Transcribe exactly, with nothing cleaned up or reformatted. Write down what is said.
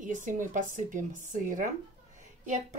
Если мы посыпем сыром и отправим.